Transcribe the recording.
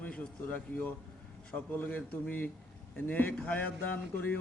সুস্থ রাখিও, সকলকে তুমি নেক হায়াত দান করিও।